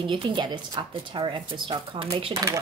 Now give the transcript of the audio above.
You can get it at thetarotempress.com. Make sure to